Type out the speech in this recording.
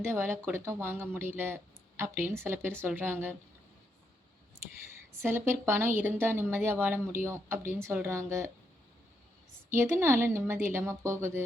விலை கொடுத்தும் வாங்க முடியல அப்படின்னு சில பேர் சொல்கிறாங்க. சில பேர் பணம் இருந்தால் நிம்மதியாக வாழ முடியும் அப்படின்னு சொல்கிறாங்க. எதனால நிம்மதி இல்லாமல் போகுது?